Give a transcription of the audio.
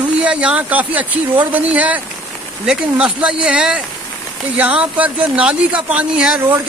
हुई है। यहाँ काफ़ी अच्छी रोड बनी है, लेकिन मसला ये है कि यहाँ पर जो नाली का पानी है रोड।